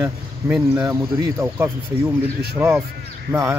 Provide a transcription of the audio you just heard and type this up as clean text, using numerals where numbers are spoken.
من مديرية أوقاف الفيوم للإشراف مع.